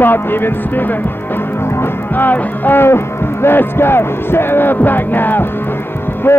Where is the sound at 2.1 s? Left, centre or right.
Left.